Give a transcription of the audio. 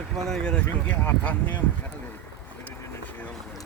Bana gerek yok. Çünkü atanmıyormuş abi. Sürücünün şey olduğunu.